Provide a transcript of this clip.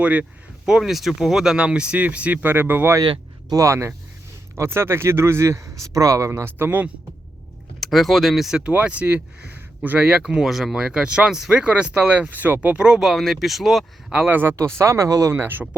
Повністю погода нам усі перебиває плани. Оце такі, друзі, справи в нас. Тому виходимо із ситуації вже як можемо. Який шанс використали, все, попробував, не пішло, але зато саме головне, що.